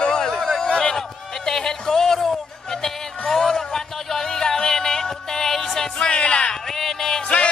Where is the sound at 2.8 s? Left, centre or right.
Centre.